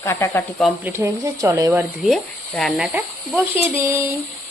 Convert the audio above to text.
কাটাকাটি কমপ্লিট হয়ে গেছে, চলো এবার ধুয়ে রান্নাটা বসিয়ে দিই।